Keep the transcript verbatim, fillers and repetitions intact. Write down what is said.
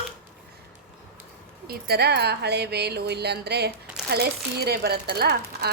ಈ ಥರ ಹಳೆ ವೇಲು ಇಲ್ಲಾಂದರೆ ಹಳೆ ಸೀರೆ ಬರುತ್ತಲ್ಲ.